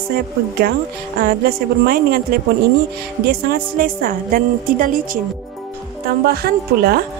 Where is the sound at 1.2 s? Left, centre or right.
Right.